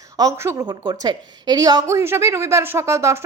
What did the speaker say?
অংশগ্রহণ করছেন। এরই অঙ্গ হিসাবে রবিবার সকাল 10টা।